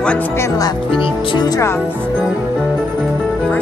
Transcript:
One spin left. We need two drums.